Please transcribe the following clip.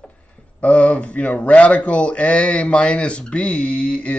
of, radical A minus B.